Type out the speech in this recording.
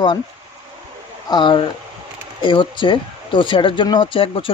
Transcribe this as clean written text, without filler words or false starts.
1। আর এই হচ্ছে তো সেটের জন্য হচ্ছে 1 বছর।